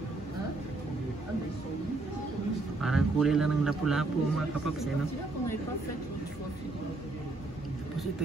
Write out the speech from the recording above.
Parang kulay lang ng lapu-lapu mga kapaps eh, no? Tapos ito.